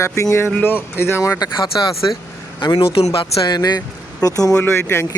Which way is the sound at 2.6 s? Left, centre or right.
Left.